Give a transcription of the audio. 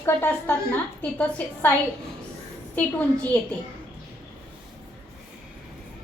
Cut असतात ना, तिथं सीट उंची येते.